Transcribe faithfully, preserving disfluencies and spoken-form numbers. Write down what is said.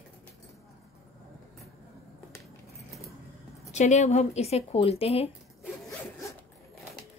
चलिए अब हम इसे खोलते हैं।